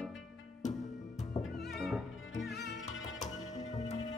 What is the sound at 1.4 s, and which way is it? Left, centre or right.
Music, centre.